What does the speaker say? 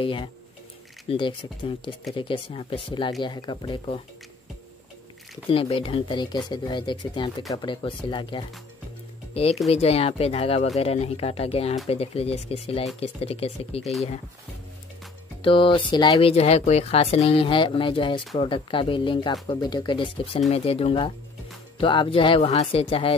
है। देख सकते हैं किस तरीके से यहाँ पे सिला गया है कपड़े को, कितने बेढंग तरीके से जो है देख सकते हैं यहाँ पे कपड़े को सिला गया है। एक भी जो यहाँ पे धागा वगैरह नहीं काटा गया। यहाँ पे देख लीजिए इसकी सिलाई किस तरीके से की गई है। तो सिलाई भी जो है कोई ख़ास नहीं है। मैं जो है इस प्रोडक्ट का भी लिंक आपको वीडियो के डिस्क्रिप्शन में दे दूँगा, तो आप जो है वहाँ से चाहे।